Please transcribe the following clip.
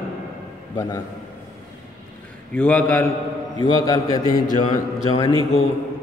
बना। युवा काल कहते हैं जवानी को।